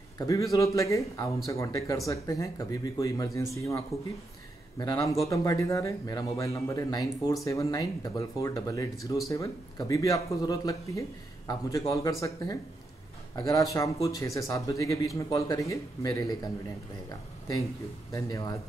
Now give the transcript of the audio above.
कभी भी ज़रूरत लगे आप हमसे कांटेक्ट कर सकते हैं, कभी भी कोई इमरजेंसी हो आंखों की। मेरा नाम गौतम पाटीदार है, मेरा मोबाइल नंबर है 9479448807। कभी भी आपको ज़रूरत लगती है आप मुझे कॉल कर सकते हैं। अगर आज शाम को 6 से 7 बजे के बीच में कॉल करेंगे मेरे लिए कन्वीनियंट रहेगा। Thank you, धन्यवाद।